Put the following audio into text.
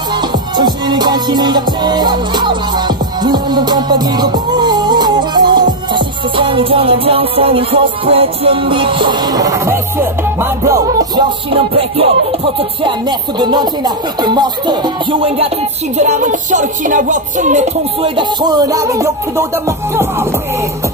정신을 간신히 잡채 눈 한 번 깜빡이고 다시 세상이 정한 정상인 코스프레 준비. Max, mind blow, 정신은 back up. 프로토타입 내 속은 언제나 freaking monster. 유행 같은 친절함은 저리 지나 rotten. 내 통수에다 시원하게 욕해도 다 맡겨.